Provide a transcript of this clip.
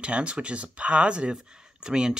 tenths, which is a positive 3